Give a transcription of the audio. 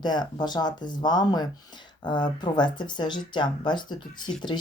Бажати з вами провести все життя. Бачите, тут всі три.